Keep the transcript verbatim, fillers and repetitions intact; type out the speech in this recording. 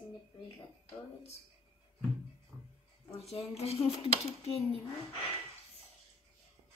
Мне приготовить. Ой, я даже не включу пианино.